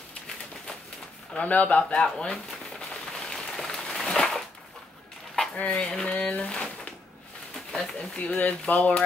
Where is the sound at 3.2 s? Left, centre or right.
Centre.